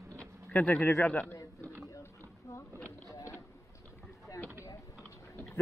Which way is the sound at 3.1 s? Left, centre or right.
Left.